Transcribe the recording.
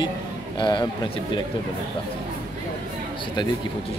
Un principe directeur de notre parti. C'est-à-dire qu'il faut toujours